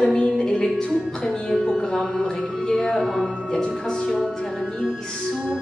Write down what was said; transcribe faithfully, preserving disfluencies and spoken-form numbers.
Thérémine est le tout premier programme régulier d'éducation thérémine issu.